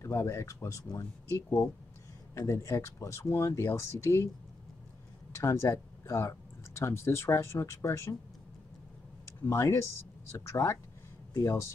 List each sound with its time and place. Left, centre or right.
0.0 s speech: left
2.3 s speech: left
5.3 s speech: left
9.4 s speech: left